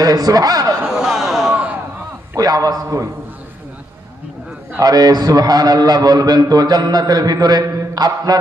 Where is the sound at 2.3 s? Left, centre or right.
Right.